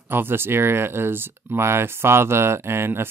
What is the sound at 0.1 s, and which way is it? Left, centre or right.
Speech, right.